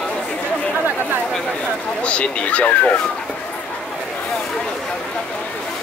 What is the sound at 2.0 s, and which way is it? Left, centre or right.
Speech, left.